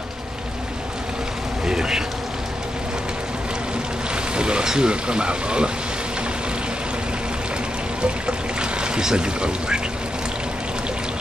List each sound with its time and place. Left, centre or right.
1.7 s insect: centre
4.4 s speech: right
8.0 s pour: right